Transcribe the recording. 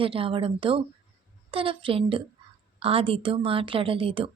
రావడంతో తన ఫ్రెండ్ ఆదితో మాట్లాడలేదు.